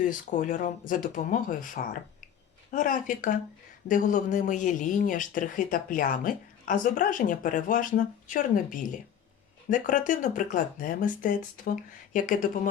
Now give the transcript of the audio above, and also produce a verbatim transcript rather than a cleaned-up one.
З кольором за допомогою фарб, графіка, де головними є лінія, штрихи та плями, а зображення переважно чорно-білі, декоративно-прикладне мистецтво, яке допомагає.